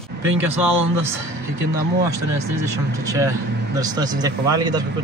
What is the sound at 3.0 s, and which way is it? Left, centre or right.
Speech, centre.